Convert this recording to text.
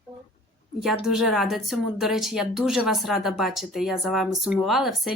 Я дуже рада цьому. До речі, я дуже вас рада бачити. Я за вами сумувала все.